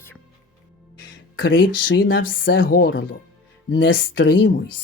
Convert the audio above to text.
Кричи на все горло, не стримуйся.